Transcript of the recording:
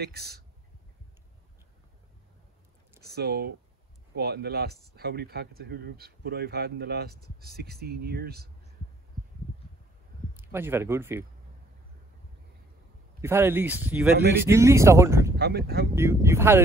Six. So, what, in the last, how many packets of hula hoops would I have had in the last 16 years? Imagine you've had a good few. You've had at least 100. How many? You've had at